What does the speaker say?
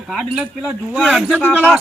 Card ન પેલા જોવા તું હેડજે તું પેલા.